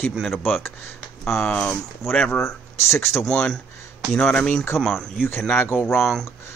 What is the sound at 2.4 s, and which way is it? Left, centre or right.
Speech, left.